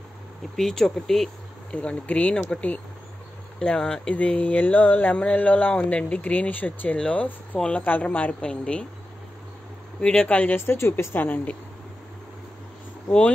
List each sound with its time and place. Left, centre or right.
0.6 s speech: centre
1.7 s speech: centre
7.8 s speech: left
9.9 s speech: centre
10.6 s a woman's voice: left